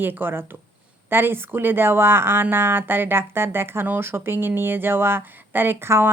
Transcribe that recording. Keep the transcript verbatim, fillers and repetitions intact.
করাতো। তার স্কুলে দেওয়া, আনা, তারে ডাক্তার দেখানো, শপিংয়ে নিয়ে যাওয়া, তারে খাওয়া।